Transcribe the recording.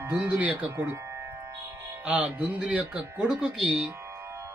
దుందులు యొక్క కొడుకు. ఆ దుందులు యొక్క కొడుకుకి.